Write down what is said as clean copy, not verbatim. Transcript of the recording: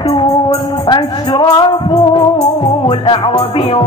أشراف الأعراب.